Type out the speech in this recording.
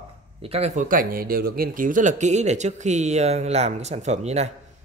Thì các cái phối cảnh này đều được nghiên cứu rất là kỹ để trước khi làm cái sản phẩm như này.